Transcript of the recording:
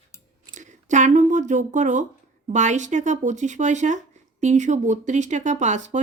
4 নম্বর যোগ করো 22 টাকা 25 পয়সা, 332 টাকা 5 পয়সা।